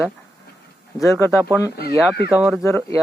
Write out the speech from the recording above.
जर करता आपण या पिकावर जर या.